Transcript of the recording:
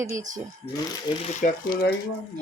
দিয়েছি। এগুলো প্যাক করে রাখবো।